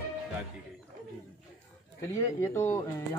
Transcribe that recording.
हिदायत दी गई है। चलिए, ये तो।